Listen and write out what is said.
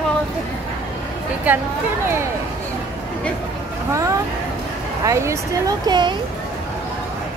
Hope he can finish. Huh? Are you still okay?